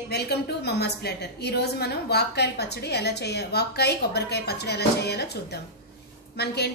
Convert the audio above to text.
Welcome to Mamma's platter. ఈరోజు మనం వాక్కాయల పచ్చడి ఎలా చేయాలి, వాక్కాయ కొబ్బరికాయ పచ్చడి ఎలా చేయాలో చూద్దాం. మనకేంటి